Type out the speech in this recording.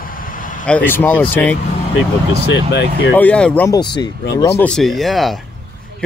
A smaller tank. People could sit back here. Oh yeah, a rumble seat. A rumble seat, yeah.